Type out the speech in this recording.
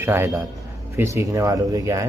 मुशाहिदात। फिर सीखने वालों के क्या है?